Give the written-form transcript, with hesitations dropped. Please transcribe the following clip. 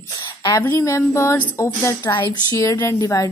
Every members of the tribe shared and divided.